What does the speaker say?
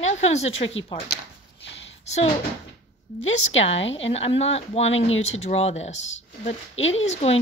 Now comes the tricky part. So this guy, and I'm not wanting you to draw this, but it is going